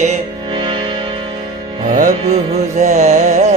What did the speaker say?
अब हुज़ैल।